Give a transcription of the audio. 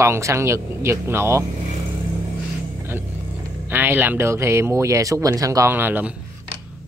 Còn xăng Nhật giật nổ. Ai làm được thì mua về xúc bình xăng con là lụm.